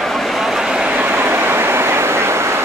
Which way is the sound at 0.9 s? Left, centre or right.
Right.